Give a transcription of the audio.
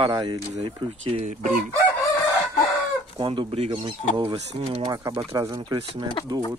Parar eles aí, porque briga. Quando briga muito novo assim, um acaba atrasando o crescimento do outro.